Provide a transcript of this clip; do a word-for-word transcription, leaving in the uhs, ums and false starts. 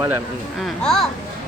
มาเลยอืม อืม เออ